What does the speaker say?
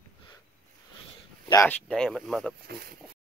Gosh damn it, mother.